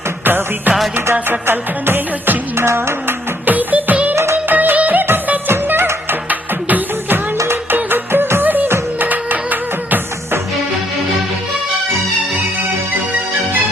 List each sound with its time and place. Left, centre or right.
0.3 s music: right
2.6 s music: right
3.4 s music: right
4.1 s music: right
4.4 s music: right
5.5 s music: right
6.2 s music: right
7.9 s music: right